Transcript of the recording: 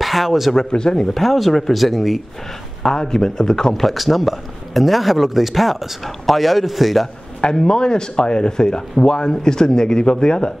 Powers are representing? The powers are representing the argument of the complex number. And now have a look at these powers. Iota theta and minus iota theta. One is the negative of the other.